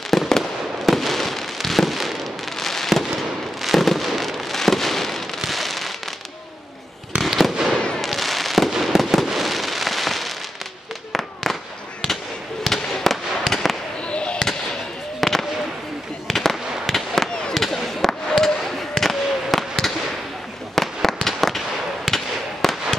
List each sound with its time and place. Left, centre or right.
0.1 s fireworks: centre
7.2 s fireworks: centre
12.6 s fireworks: centre
14.0 s fireworks: left
15.1 s fireworks: centre